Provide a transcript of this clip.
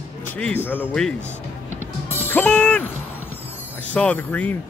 Jeez, Louise. Come on! I saw the green.